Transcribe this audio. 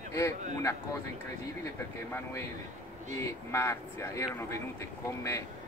È una cosa incredibile perché Emanuele e Marzia erano venute con me.